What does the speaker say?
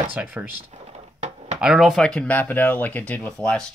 side first. I don't know if I can map it out like I did with last